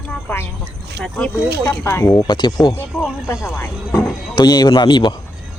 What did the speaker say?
ปลาหยัง ปลาเทโพ โอ้ปลาเทียโพ เทโพคือปลาสวาย ตัวใหญ่เพิ่นว่ามีบ่